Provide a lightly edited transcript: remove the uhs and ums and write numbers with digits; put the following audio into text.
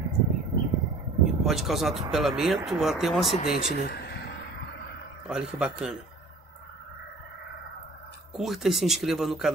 E pode causar um atropelamento ou até um acidente, né? Olha que bacana. Curta e se inscreva no canal.